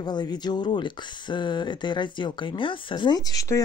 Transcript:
Видеоролик с этой разделкой мяса. Знаете, что я